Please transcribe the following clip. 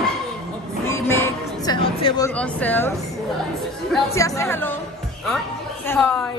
We make set our tables ourselves. Tia, say hello. Huh? Hi.